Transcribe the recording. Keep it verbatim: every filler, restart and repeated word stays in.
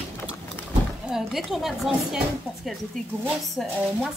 Euh, des tomates anciennes parce qu'elles étaient grosses, euh, moins.